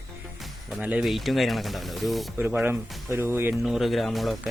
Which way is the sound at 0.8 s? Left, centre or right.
Right.